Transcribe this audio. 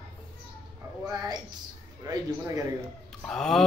Alright. Right, you wanna get it.